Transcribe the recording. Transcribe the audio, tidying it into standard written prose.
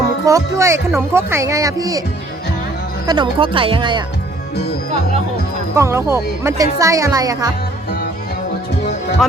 มครกด้วยขนมครกไข่ไงอะพี่ ขนมครกไข่ยังไงอะ กล่องละ6ค่ะ กล่องละ6มันเป็นไส้อะไรอะคะ อ๋อ